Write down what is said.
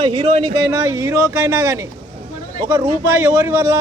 హీరోయిన్కైనా హీరోకైనా కానీ ఒక రూపాయి ఎవరి వల్ల.